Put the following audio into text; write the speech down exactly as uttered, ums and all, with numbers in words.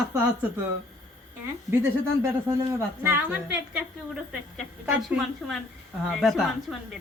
বাচ্চা হচ্ছে তো। হ্যাঁ? বিদেশে তখন বেটা ছেলে মেয়ে বাচ্চা না, আমার পেট কাটবে, পুরো পেট কাটবে, কাটবি। সমান সমান। হ্যাঁ, ব্যথা। সমান সমান।